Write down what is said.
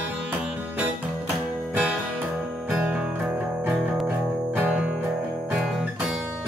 (no speech)